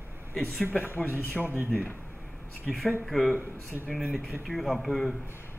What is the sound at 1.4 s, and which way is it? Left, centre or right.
Speech, right.